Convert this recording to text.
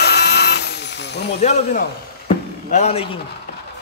O modelo, Vinão? Vai lá, neguinho.